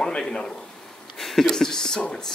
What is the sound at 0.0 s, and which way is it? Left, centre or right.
Speech, centre.